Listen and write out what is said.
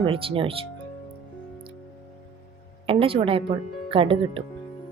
വെളിച്ചെണ്ണ ഒഴിച്ചു. എണ്ണ ചൂടായപ്പോൾ കടുകിട്ടു.